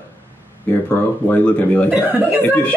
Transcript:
You're a pro? Why are you looking at me like that? If you're